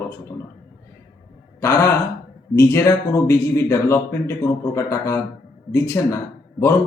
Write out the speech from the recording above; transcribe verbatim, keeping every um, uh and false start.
হতো না। তারা নিজেরা কোনো বিজিবি ডেভেলপমেন্টে কোনো প্রকার টাকা দিচ্ছেন না, বরং।